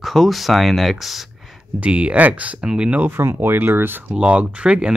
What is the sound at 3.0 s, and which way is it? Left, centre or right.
Speech, right.